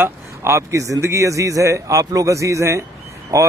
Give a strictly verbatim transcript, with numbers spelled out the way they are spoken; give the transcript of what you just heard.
आपकी ज़िंदगी अजीज़ है, आप लोग अजीज़ हैं और।